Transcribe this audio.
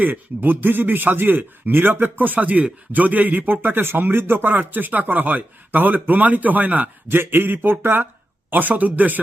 বুদ্ধিজীবী সাজিয়ে, নিরপেক্ষ সাজিয়ে যদি এই রিপোর্টটাকে সমৃদ্ধ করার চেষ্টা করা হয়, তাহলে প্রমাণিত হয় না যে এই রিপোর্টটা অসৎ উদ্দেশ্যে।